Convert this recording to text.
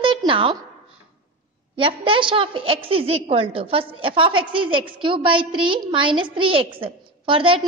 That now f dash of x is equal to, first f of x is x cube by 3 minus 3x. For that